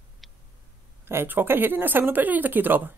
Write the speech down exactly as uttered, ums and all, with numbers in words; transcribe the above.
É, de qualquer jeito, nós saímos no prejuízo aqui, tropa.